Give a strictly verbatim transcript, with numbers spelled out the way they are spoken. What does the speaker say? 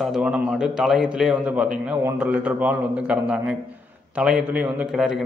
சாதுவான மாடு. தலையத்துலேயே வந்து பார்த்திங்கன்னா ஒன்றரை லிட்டர் பால் வந்து கறந்தாங்க. தலையத்துலேயும் வந்து கிடாரி.